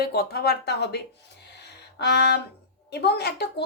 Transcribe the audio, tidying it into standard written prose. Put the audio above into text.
কথাবার্তা হবে এবং একটা।